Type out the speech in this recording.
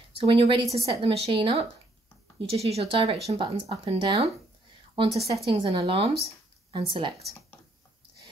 So when you're ready to set the machine up, you just use your direction buttons up and down, onto settings and alarms, and select.